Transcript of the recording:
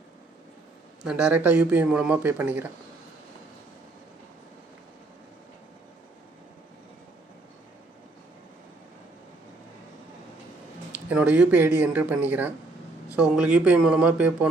நான் டைரெக்டாக யூபிஐ மூலமாக பே பண்ணிக்கிறேன். என்னோடய UPI ID enter பண்ணிக்கிறேன். ஸோ உங்களுக்கு யூபிஐ மூலமாக பே.